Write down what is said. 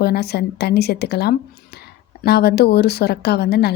கொஞ்ச நேரம் தண்ணி சேர்த்துக்கலாம். நான் வந்து ஒரு சொரக்காய் வந்து நல்லா.